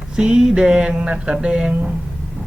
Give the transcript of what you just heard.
สีแดงนะก็แดง